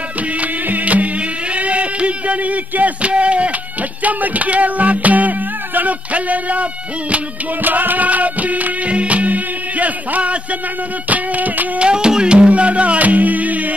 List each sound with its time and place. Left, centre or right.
0.4 s music: right
7.6 s music: right
11.8 s music: right